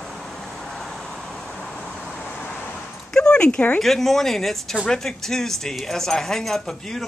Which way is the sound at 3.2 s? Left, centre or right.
Centre.